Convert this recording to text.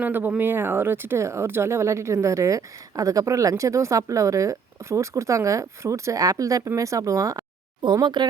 அந்த பொம்மையை அவர் வச்சுட்டு அவர் ஜாலியாக விளையாடிட்டு இருந்தார். அதுக்கப்புறம் லஞ்ச் எதுவும் சாப்பிடல அவர். ஃப்ரூட்ஸ் கொடுத்தாங்க. ஃப்ரூட்ஸ் ஆப்பிள் தான் எப்பவுமே சாப்பிடுவான். போமோகிரானேட்.